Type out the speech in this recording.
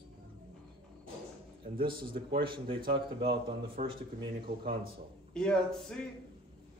And this is the question they talked about on the First Ecumenical Council. И отцы.